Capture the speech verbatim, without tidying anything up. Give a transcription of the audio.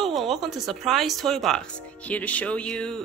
Hello and welcome to Surprise Toybox. Here to show you